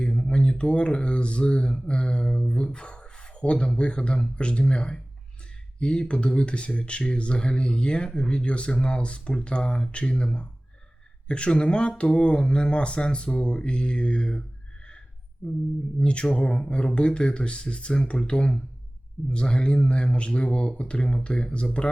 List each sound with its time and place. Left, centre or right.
0.0 s speech: centre